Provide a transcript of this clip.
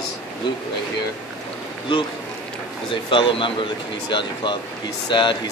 Luke right here. Luke is a fellow member of the Kinesiology Club. He's sad he's